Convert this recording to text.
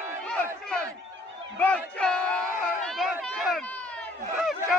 Bachchan Bachchan Bachchan.